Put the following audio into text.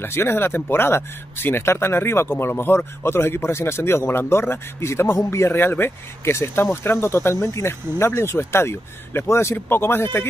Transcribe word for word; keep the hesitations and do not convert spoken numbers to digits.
De la temporada, sin estar tan arriba como a lo mejor otros equipos recién ascendidos como la Andorra, visitamos un Villarreal B que se está mostrando totalmente inexpugnable en su estadio. Les puedo decir poco más de este equipo.